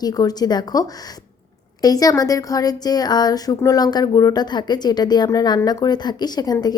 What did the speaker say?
কি করছি দেখো, এই যে আমাদের ঘরের যে শুকনো লঙ্কার গুঁড়োটা থাকে, যেটা দিয়ে আমরা রান্না করে থাকি, সেখান থেকে।